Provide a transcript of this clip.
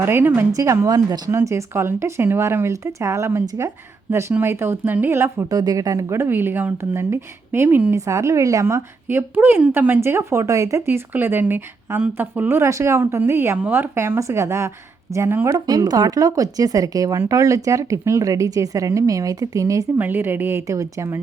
ఎవరైనా మంచిగా అమ్మవారిని దర్శనం చేసుకోవాలంటే శనివారం వెళ్తే చాలా మంచిగా దర్శనం అయితే అవుతుందండి. ఇలా ఫోటో దిగటానికి కూడా వీలుగా ఉంటుందండి. మేము ఇన్నిసార్లు వెళ్ళామా, ఎప్పుడూ ఇంత మంచిగా ఫోటో అయితే తీసుకోలేదండి. అంత ఫుల్ రష్గా ఉంటుంది. ఈ అమ్మవారు ఫేమస్ కదా, జనం కూడా ఫుల్. తోటలోకి వచ్చేసరికి వంటోళ్ళు వచ్చారు, టిఫిన్లు రెడీ చేశారండి. మేమైతే తినేసి మళ్ళీ రెడీ అయితే వచ్చామండి.